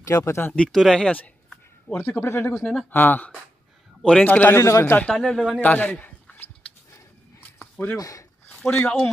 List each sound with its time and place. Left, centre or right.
0.0 s speech: left
0.7 s speech: centre; by 2.6 s left
2.6 s speech: centre
2.9 s a man's voice: left
4.6 s speech: left
5.1 s a man's voice: centre
5.6 s a man's voice: left
6.9 s a sound: left
7.7 s speech: centre
8.0 s speech: left
8.6 s speech: centre